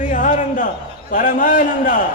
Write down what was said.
ಆನಂದ ಪರಮಾನಂದ.